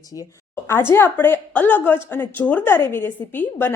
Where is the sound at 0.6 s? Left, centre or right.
Left.